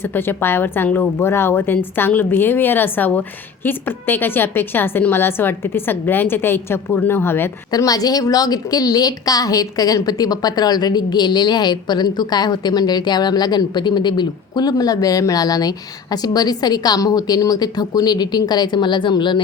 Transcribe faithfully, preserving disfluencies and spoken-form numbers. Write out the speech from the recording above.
स्वतःच्या पायावर चांगलं उभं राहावं, त्यांचं चांगलं बिहेवियर असावं, हीच प्रत्येकाची अपेक्षा असते आणि मला असं वाटते ती सगळ्यांच्या त्या इच्छा पूर्ण व्हाव्यात. तर माझे हे व्लॉग इतके लेट का आहेत का गणपती बाप्पा तर ऑलरेडी गेलेले आहेत, परंतु काय होते मंडळी, त्यावेळेला मला गणपतीमध्ये बिलकुल मला वेळ मिळाला नाही. अशी बरीच सारी कामं होती आणि मग ते थकून एडिटिंग करायचं मला जमलं नाही.